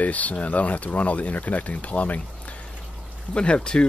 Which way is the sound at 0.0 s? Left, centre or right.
Left.